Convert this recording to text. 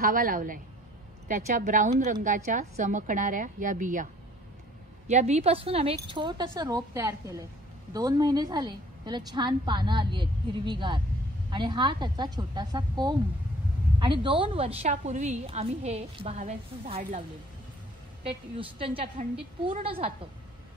बहावा लावलाय, त्याच्या ब्राऊन रंगाच्या चमकणाऱ्या या बिया. या बीपासून आम्ही एक छोटंसं रोप तयार केलंय. 2 महिने झाले, त्याला छान पानं आली आहेत हिरवीगार, आणि हा त्याचा छोटासा कोंब. आणि 2 वर्षापूर्वी आम्ही हे बहाव्याचं झाड लावलेलं. ते ह्युस्टनच्या थंडीत पूर्ण जातं.